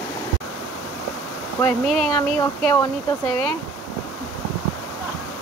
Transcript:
Pues miren, amigos, qué bonito se ve.